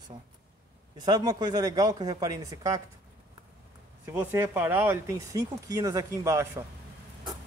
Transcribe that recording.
Pessoal. E sabe uma coisa legal que eu reparei nesse cacto? Se você reparar, ó, ele tem 5 quinas aqui embaixo, ó.